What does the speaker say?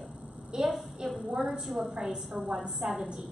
If it were to appraise for 170,